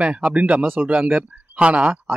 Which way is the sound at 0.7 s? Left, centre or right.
Right.